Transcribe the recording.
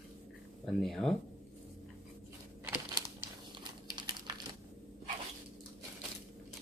맞네요.